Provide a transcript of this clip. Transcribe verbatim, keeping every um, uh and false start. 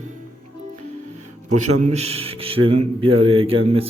Boşanmış kişilerin bir araya gelmesi.